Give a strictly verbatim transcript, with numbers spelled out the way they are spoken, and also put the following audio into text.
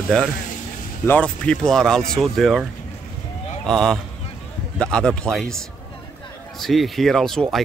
There, lot of people are also there. Uh, the other place. See here also I.